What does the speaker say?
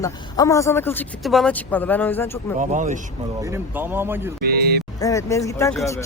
Ama Hasan'a kılçık çıktı, bana çıkmadı. Ben o yüzden çok mutluyum. Bana da hiç çıkmadı vallahi. Benim damağıma girdi. Evet, mezgitten kılçık.